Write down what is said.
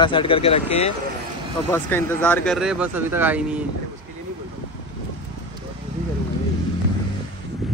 Set करके रखे हैं और बस का इंतज़ार कर रहे हैं, बस अभी तक आई नहीं है।